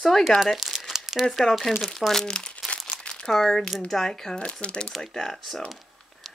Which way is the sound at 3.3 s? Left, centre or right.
Centre.